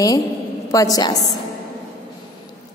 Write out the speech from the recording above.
50.